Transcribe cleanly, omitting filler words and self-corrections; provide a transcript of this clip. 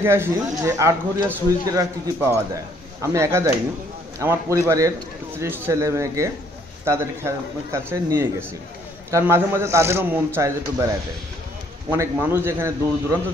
দেখে আসি যে আটঘরিয়া সুইচ গেট আর কী কী পাওয়া যায়। আমি একা যাইনি, আমার পরিবারের স্ত্রী ছেলে মেয়েকে তাদের কাছে নিয়ে গেছি, কারণ মাঝে মাঝে তাদেরও মন চায় যে একটু বেড়াতে। অনেক মানুষ যেখানে দূর দূরান্ত।